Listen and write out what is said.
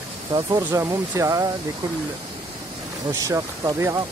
ففرجة ممتعة لكل عشاق الطبيعة.